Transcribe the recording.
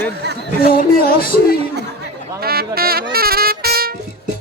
আমি আসি।